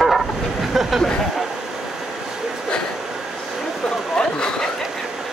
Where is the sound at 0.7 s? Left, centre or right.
Centre.